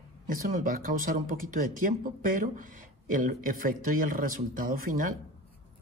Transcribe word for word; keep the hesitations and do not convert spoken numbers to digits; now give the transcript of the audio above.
Esto nos va a causar un poquito de tiempo, pero el efecto y el resultado final.